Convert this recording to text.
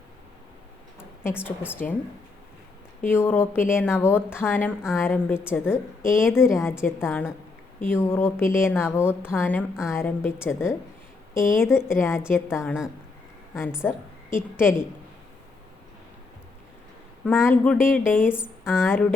Next question, യൂറോപ്പിലെ നവോത്ഥാനം ആരംഭിച്ചത് ഏത് രാജ്യത്താണ്? യൂറോപ്പിലെ നവോത്ഥാനം ആരംഭിച്ചത് ഏത് രാജ്യത്താണ്? Answer Italy. Malgudi days ആരുടെ?